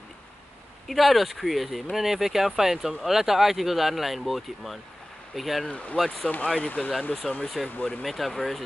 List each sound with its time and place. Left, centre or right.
0.8 s speech: centre
5.7 s speech: left
8.0 s speech: centre